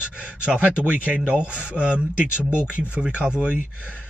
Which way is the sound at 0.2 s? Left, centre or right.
Right.